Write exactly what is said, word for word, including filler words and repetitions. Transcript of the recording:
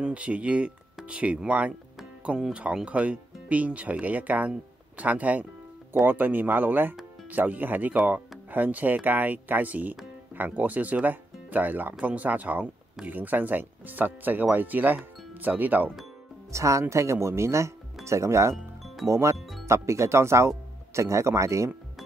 身處於荃灣工廠區邊陲嘅一間餐廳。過對面馬路呢，就已經係呢個香車街街市，行過少少呢，就係南豐紗廠愉景新城。實際嘅位置呢，就呢度。餐廳嘅門面呢，就係咁樣，冇乜特別嘅裝修，淨係一個賣點。